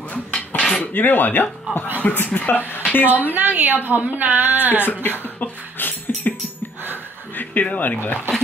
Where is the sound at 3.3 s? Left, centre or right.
Right.